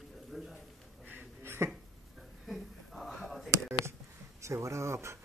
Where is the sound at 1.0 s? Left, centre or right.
Right.